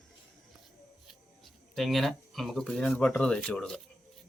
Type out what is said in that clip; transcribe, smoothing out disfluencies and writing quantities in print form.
ഇങ്ങനെ നമുക്ക് peanut butter തേച്ച് കൊടുക്കാം.